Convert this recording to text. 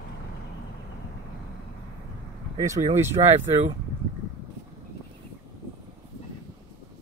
I guess we can at least drive through.